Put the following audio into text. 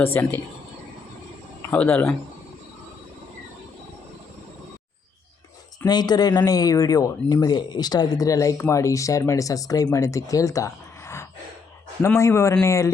ದೋಸೆ ಅಂತೇಳಿ, ಹೌದಲ್ಲ? ಸ್ನೇಹಿತರೆ, ನನ್ನ ಈ ವಿಡಿಯೋ ನಿಮಗೆ ಇಷ್ಟ ಆಗಿದ್ದರೆ ಲೈಕ್ ಮಾಡಿ, ಶೇರ್ ಮಾಡಿ, ಸಬ್ಸ್ಕ್ರೈಬ್ ಮಾಡಿ ಅಂತ ಕೇಳ್ತಾ ನಮ್ಮ ಈ ವಿವರಣೆಯಲ್ಲಿ.